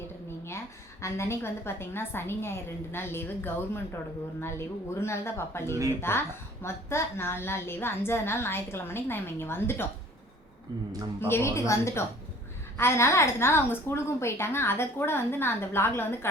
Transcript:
கேட்டிருந்தீங்க. அந்த அன்னைக்கு வந்து பார்த்தீங்கன்னா சனி ஞாயிறு 2 நாள் லீவு, கவர்மெண்ட்டோடது ஒரு நாள் லீவு, ஒரு நாள் தான் பாப்பா லீவு எடுத்தா. மொத்தம் 4 நாள் லீவு. அஞ்சாவது நாள் ஞாயிற்றுக்கிழமை அன்னைக்கு நம்ம இங்கே வந்துட்டோம், இங்கே வீட்டுக்கு வந்துட்டோம். அதனால அடுத்த நாள் அவங்க ஸ்கூலுக்கும் போயிட்டாங்க. அதை கூட வந்து நான் அந்த vlogல வந்து.